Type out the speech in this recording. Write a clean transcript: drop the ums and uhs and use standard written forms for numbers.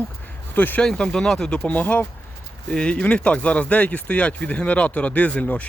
Хтось ще їм там донатив, допомагав. І в них так, зараз деякі стоять від генератора дизельного.